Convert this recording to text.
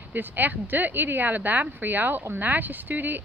Dit is echt de ideale baan voor jou om naast je studie